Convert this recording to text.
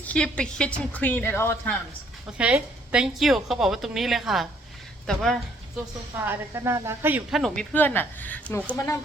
Keep the kitchen clean at all times. Okay, thank you. เขาบอกว่าตรงนี้เลยค่ะ แต่ว่าโซฟาอะไรก็น่ารักถ้าหนูมีเพื่อนน่ะ หนูก็มานั่ง